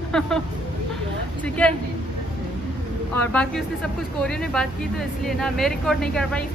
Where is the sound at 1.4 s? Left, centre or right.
Centre.